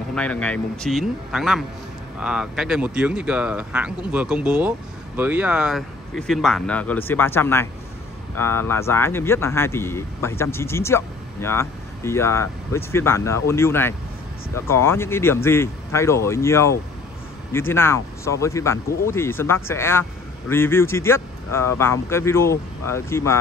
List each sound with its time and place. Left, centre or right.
0.1 s speech: centre